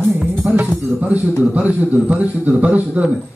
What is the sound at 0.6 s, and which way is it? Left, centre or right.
A man's voice, right.